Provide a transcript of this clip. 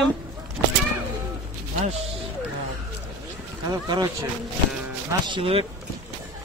Наш, короче, наш человек.